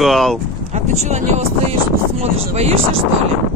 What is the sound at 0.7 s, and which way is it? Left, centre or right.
Speech, right.